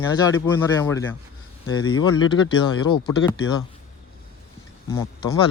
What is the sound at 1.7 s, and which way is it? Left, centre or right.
Speech, left.